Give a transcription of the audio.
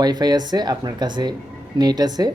Wifi আছে, আপনার কাছে নেট আছে।